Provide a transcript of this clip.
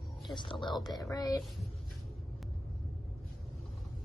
Just a little bit, right?